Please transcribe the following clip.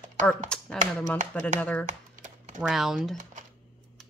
Or not another month, but another round.